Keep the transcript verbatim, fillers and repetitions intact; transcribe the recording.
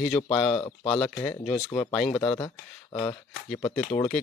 जो पा, पालक है जो इसको मैं पाइंग बता रहा था, आ, ये पत्ते तोड़ के।